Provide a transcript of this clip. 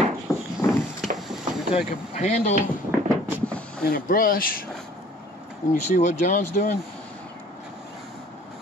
We take a handle and a brush, and you see what John's doing?